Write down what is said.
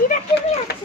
দিদা কি।